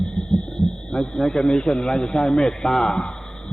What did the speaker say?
ในกรณีเช่นไรจะใช้เมตตา